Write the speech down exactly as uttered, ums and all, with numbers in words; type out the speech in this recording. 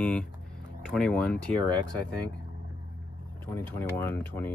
twenty-one T R X, I think. twenty twenty-one, twenty.